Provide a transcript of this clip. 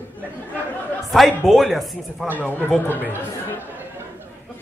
Sai bolha assim, você fala, não, não vou comer isso.